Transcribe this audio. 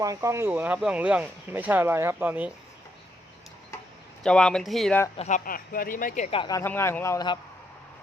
วางกล้องอยู่นะครับ เรื่องของเรื่องไม่ใช่อะไรครับตอนนี้ จะวางเป็นที่แล้วนะครับอ่ะเพื่อที่ไม่เกะกะการทำงานของเรานะครับ